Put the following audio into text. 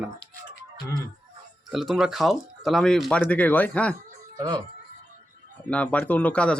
না। তাহলে তোমরা খাও, তাহলে আমি বাড়ি থেকে এগোই। হ্যাঁ। হ্যালো। না, বাড়িতে অন্য কাজ আছে।